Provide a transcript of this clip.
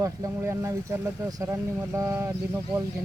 असल्यामुळे यांना विचारलं तर सरांनी मला लिनोपॉल घेण्या.